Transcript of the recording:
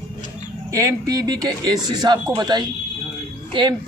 MPB के AC साहब को बताई।